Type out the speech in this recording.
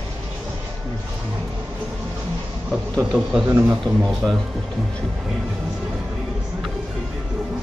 Pak to ukazuje jenom na tom OBS v tom případě.